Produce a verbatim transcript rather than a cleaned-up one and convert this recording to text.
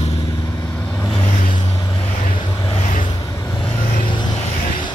(no speech)